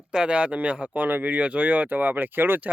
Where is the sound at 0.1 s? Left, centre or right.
Centre.